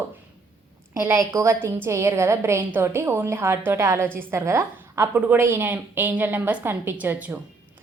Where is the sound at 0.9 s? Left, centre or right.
Right; by 7.4 s centre.